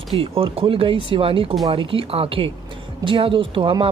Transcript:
और खुल गई शिवानी कुमारी की आंखें। जी हाँ दोस्तों, हम।